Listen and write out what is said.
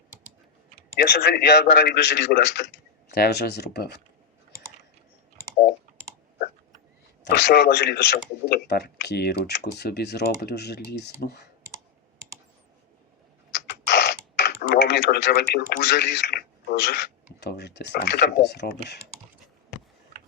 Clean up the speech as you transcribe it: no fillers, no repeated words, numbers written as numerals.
Я зараз йду желізо нести. Та я вже зробив. То все одно желізо ще буде. Тепер кірочку собі зроблю желізну. Ну, а мені теж треба кірку залізну. Тоже. То вже ти сам Ти там собі зробиш.